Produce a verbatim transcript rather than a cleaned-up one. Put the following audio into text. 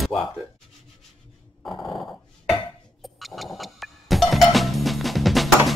Flopped it.